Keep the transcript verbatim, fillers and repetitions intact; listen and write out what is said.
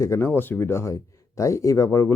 সেখানেও অসুবিধা হয়। তাই এই ব্যাপারগুলো।